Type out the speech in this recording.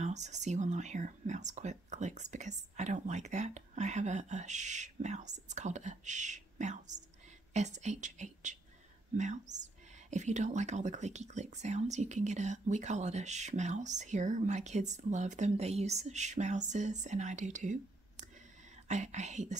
Mouse, so you will not hear mouse quick clicks because I don't like that. I have a shh mouse. It's called a shh mouse. S-H-H mouse. If you don't like all the clicky click sounds, you can get a, we call it a shmouse here. My kids love them. They use schmouses, and I do too. I hate the